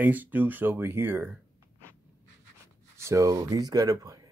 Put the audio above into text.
Ace deuce over here. So he's got to.